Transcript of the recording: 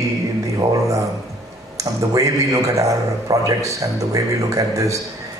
The whole the way we look at our projects and the way we look at this.